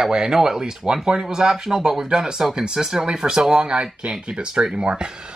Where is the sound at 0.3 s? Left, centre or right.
Centre.